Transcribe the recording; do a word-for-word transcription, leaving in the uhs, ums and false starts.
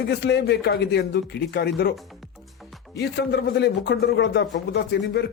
ತಿರುಗಿಸಲೇಬೇಕಾಗಿದೆ ಎಂದು ಕಿಡಿಕಾರಿದರು. ಈ ಸಂದರ್ಭದಲ್ಲಿ ಮುಖಂಡರುಗಳಾದ ಪ್ರಭುದಾಸ್ ಎನಿಬೇರ್.